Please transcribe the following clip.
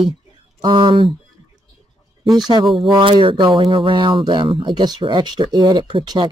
These have a wire going around them, I guess for extra added protection.